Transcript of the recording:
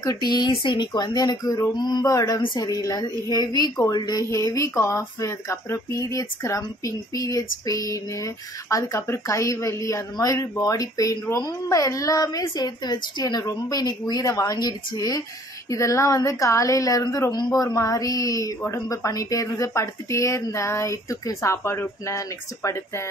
குட்டீஸ், இன்னைக்கு வந்து எனக்கு ரொம்ப உடம்பு சரியில்லை. Heavy gold, heavy cough, அதுக்கப்புறம் பீரியட்ஸ் கிரம்பிங், பீரியட்ஸ் பெயின், அதுக்கப்புறம் கை வலி, அந்த மாதிரி பாடி பெயின் ரொம்ப எல்லாமே சேர்த்து வச்சுட்டு என்னை ரொம்ப இன்னைக்கு உயிரை வாங்கிடுச்சு. இதெல்லாம் வந்து காலையிலேருந்து ரொம்ப ஒரு மாதிரி உடம்பு பண்ணிகிட்டே இருந்தது. படுத்துகிட்டே இருந்தேன். இட்டுக்கு சாப்பாடு ஊட்டினேன், நெக்ஸ்ட்டு படுத்தேன்.